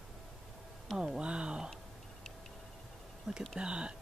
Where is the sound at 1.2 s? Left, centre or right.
Right.